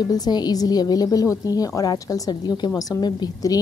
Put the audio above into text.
हैं, easily available होती हैं और आजकल सर्दियों के मौसम में बेहतरीन।